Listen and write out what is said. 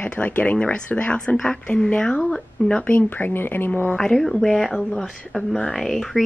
To like getting the rest of the house unpacked. And now, not being pregnant anymore, I don't wear a lot of my